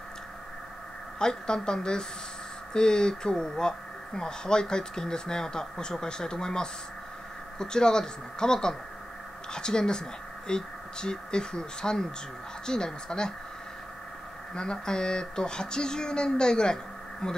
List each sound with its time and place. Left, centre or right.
1.2 s speech: centre
14.5 s speech: centre